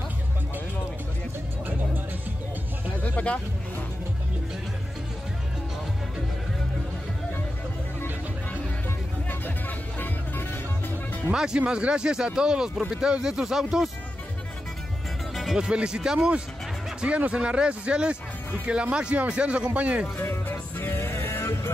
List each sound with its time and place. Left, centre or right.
3.0 s a sound: left
11.3 s speech: centre
15.3 s speech: centre; by 20.1 s right
20.2 s music: left